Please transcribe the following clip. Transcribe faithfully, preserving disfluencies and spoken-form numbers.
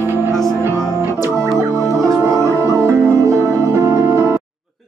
I said, oh, that's wrong.